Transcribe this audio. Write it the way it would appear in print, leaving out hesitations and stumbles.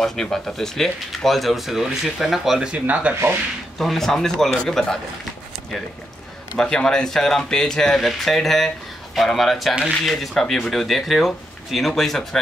पहुँच नहीं पाता, तो इसलिए कॉल ज़रूर से ज़रूर रिसीव करना। कॉल रिसीव ना कर पाओ तो हमें सामने से कॉल करके बता देना। ये देखिए, बाकी हमारा इंस्टाग्राम पेज है, वेबसाइट है और हमारा चैनल भी है जिस पर आप ये वीडियो देख रहे हो, तीनों को ही सब्सक्राइब।